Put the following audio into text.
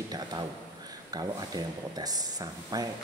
Tidak tahu kalau ada yang protes sampai.